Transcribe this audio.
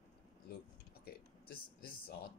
Look, okay, this is odd.